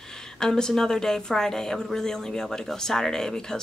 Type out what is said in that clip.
And miss another day, Friday. I would really only be able to go Saturday because